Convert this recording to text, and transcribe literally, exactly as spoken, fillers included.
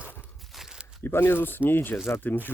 I Pan Jezus nie idzie za tym.